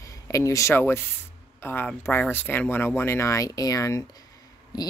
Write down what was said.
And you show with Briarhorse Fan 101 and I, and